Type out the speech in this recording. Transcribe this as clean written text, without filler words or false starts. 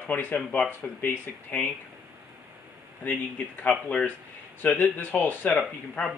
27 bucks for the basic tank, and then you can get the couplers. So this whole setup, you can probably